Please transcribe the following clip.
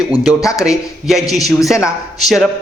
उद्धव ठाकरे यांची शिवसेना, शरद.